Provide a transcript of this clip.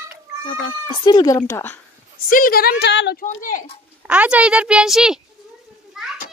सिल गरम था। सिल गरम था लो छोंजे। आजा इधर प्रियांशी।